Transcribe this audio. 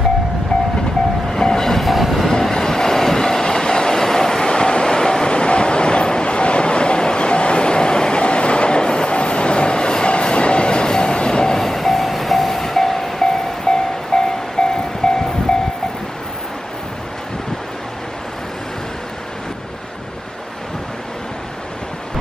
(no speech)